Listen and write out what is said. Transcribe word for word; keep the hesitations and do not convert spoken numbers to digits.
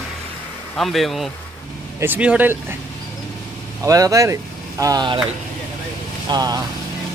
හම්බෙමු. H B hotel. ඔයාලා කතා කරේ? ආ රයිට්. ආ.